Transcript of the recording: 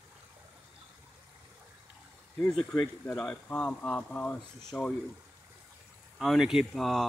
Here's a creek that I promised to show you. I'm gonna keep